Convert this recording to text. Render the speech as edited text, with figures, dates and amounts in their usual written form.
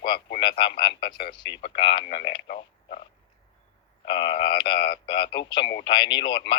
ว่าคุณธรรมอันประเสริฐสี่ประการนั่นแหละเนาะ ทุกข์สมุทัยนิโรธมรรค